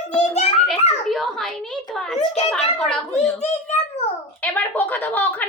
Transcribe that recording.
মানে রেসিপিও হয়নি, তো আজকে বার করা হলো। এবার বকে দেবো ওখানে।